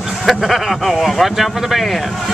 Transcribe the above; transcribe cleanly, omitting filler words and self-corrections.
Watch out for the band.